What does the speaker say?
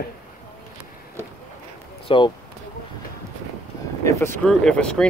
So if a screen